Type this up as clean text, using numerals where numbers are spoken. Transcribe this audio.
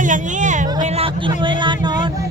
อย่างนี้เวลากินเวลานอน